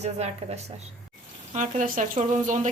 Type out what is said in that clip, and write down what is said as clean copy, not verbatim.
Arkadaşlar. Arkadaşlar, çorbamız 10.